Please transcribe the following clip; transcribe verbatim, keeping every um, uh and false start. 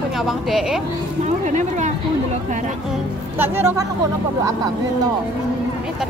Nyawang dhek. Mau rene baru aku ndelok barang. Tak kira kan kono padha abange to. Ini.